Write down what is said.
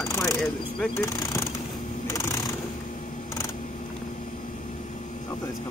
Not quite as expected. Maybe something is coming.